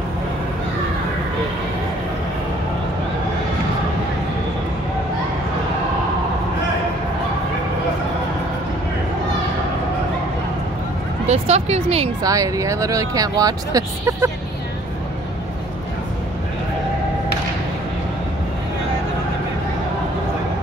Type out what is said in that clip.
This stuff gives me anxiety. I literally can't watch this.